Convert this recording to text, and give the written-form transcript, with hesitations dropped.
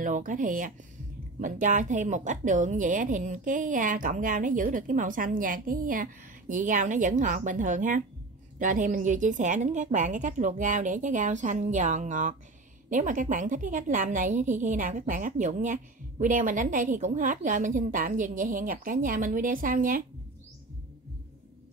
Luộc thì mình cho thêm một ít đường vậy thì cái cọng rau nó giữ được cái màu xanh và cái vị rau nó vẫn ngọt bình thường ha. Rồi thì mình vừa chia sẻ đến các bạn cái cách luộc rau để cho rau xanh giòn ngọt. Nếu mà các bạn thích cái cách làm này thì khi nào các bạn áp dụng nha. Video mình đến đây thì cũng hết rồi, mình xin tạm dừng và hẹn gặp cả nhà mình video sau nha.